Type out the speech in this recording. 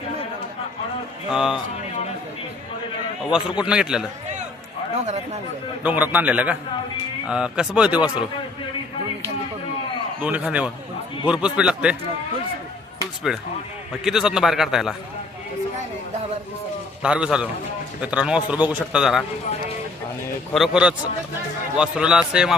वासरू कुठनं घेतलेलं? डोंगरात आणलेलं का? कसं पळते वासरू? दोन्ही खांदेवर भरपूर स्पीड लागते, फुल स्पीड. मग किती दिवसातनं बाहेर काढता याला? 10 दिवसात. मित्रांनो, वासरू बघू शकता जरा आणि खरोखरच वासरूला सेम.